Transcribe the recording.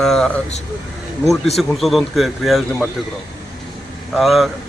100 TC ಕುಣ್ಸೋದು ಅಂತ ಕ್ರಿಯಾಯೋಜನೆ ಮಾಡ್ತಿದ್ರು. ಆ.